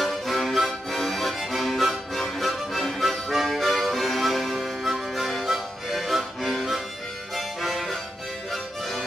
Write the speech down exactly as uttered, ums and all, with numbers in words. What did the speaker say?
(no speech)